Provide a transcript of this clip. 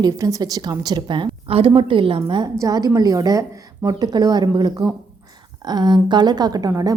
Difference வச்சு காமிச்சிருப்பேன். அது மட்டும் இல்லாமல் ஜாதி மல்லியோட மொட்டுக்களும் அரும்புகளுக்கும் கலர் காக்கட்டானோட.